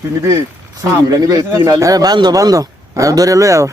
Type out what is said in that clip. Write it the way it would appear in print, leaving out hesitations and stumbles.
তুই নিবি, চুরি নিবি, তিন আলি। আরে বান্ধ বান্ধ, আর ধরে লই আও।